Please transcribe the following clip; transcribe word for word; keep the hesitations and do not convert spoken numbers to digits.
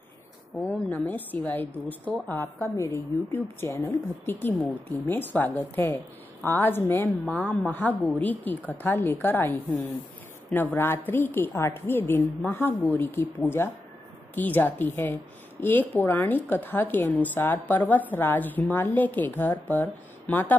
ओम नमः शिवाय। दोस्तों, आपका मेरे यूट्यूब चैनल भक्ति की मूर्ति में स्वागत है। आज मैं माँ महागौरी की कथा लेकर आई हूँ। नवरात्रि के आठवें दिन महागौरी की पूजा की जाती है। एक पौराणिक कथा के अनुसार पर्वतराज हिमालय के घर पर माता।